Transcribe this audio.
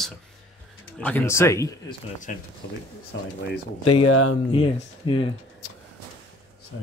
I can see. It's going to tend to put it sideways. The Yes, yeah. So.